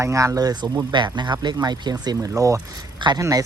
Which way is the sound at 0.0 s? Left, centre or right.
Centre.